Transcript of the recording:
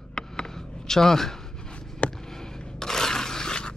Ciach.